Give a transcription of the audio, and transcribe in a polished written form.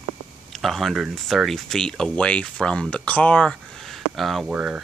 130 feet away from the car, where